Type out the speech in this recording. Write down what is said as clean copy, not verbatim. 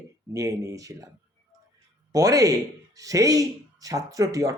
নিয়ে নিয়েছিলাম। পরে সেই ছাত্রটি।